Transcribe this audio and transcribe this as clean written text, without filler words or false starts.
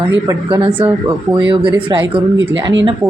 हे पटकन असं पोहे वगैरे फ्राय करून घेतले आणि ना.